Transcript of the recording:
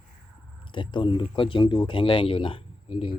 แต่ต้นดูก็ยังดูแข็งแรงอยู่นะดู